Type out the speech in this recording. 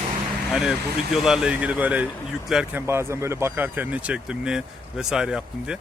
Hani bu videolarla ilgili böyle yüklerken bazen böyle bakarken ne çektim ne vesaire yaptım diye.